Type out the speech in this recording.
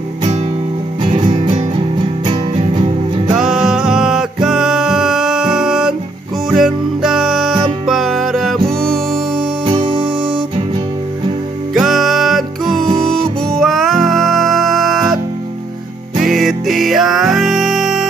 Tak akan ku dendam padamu, kan ku buat titian.